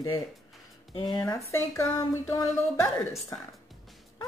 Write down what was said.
That. And I think we're doing a little better this time.